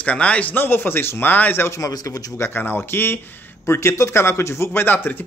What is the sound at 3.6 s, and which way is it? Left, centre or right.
Speech, left.